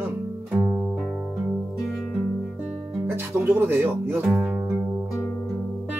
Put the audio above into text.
그냥 자동적으로 돼요. 이거.